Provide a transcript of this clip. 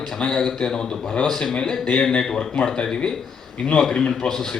ಚೆನ್ನಾಗಾಗುತ್ತೆ ಅನ್ನೋ ಒಂದು ಭರವಸೆ ಮೇಲೆ day and night work ಮಾಡ್ತಾ ಇದ್ದೀವಿ. ಇನ್ನೂ ಅಗ್ರಿಮೆಂಟ್ ಪ್ರಾಸೆಸ್.